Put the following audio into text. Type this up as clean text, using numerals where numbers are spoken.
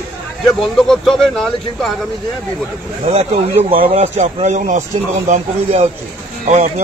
যে বন্ধ করতে হবে, নাহলে কিন্তু আগামী দিনে বিপদে পড়বে। দাদা, একটা অভিযোগ বারবার আসছে, আপনারা যখন আসছেন তখন দাম কমিয়ে দেওয়া হচ্ছে, আবার আপনি।